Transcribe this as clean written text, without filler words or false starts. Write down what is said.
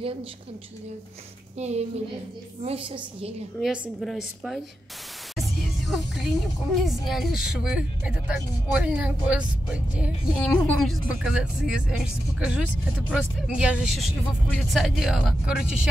Леночка что делает? И Эмили. Мы все съели. Я собираюсь спать. Съездила в клинику, мне сняли швы. Это так больно, господи. Я не могу вам сейчас показаться, если я вам сейчас покажусь. Это просто... Я же еще шлифовку лица делала. Короче, сейчас.